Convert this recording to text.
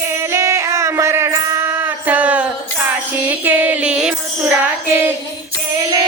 केले अमरनाथ, काशी केली, मथुरा केली, केले.